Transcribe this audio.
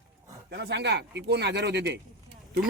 त्यांना सांगा की कोण आजार होते ते. तुम्ही.